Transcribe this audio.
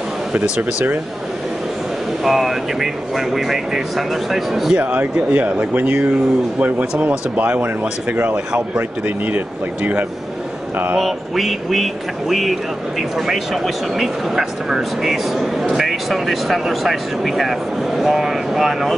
For the surface area? You mean when we make the standard sizes? Yeah, like when someone wants to buy one and wants to figure out like how bright do they need it, like do you have? Well, the information we submit to customers is based on the standard sizes we have on.